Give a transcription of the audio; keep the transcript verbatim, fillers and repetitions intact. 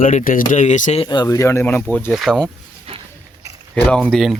Already test drive చేసి ఆ video అనేది మనం పోస్ట్ చేస్తాము. ఎలా ఉంది, ఏంటి.